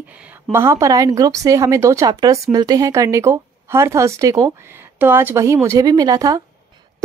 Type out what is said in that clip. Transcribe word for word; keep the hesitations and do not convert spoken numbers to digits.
महापरायण group से हमें दो चैप्टर्स मिलते हैं करने को हर थर्सडे को, तो आज वही मुझे भी मिला था।